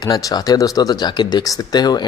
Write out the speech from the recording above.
देखना चाहते हो दोस्तों तो जाके देख सकते हो।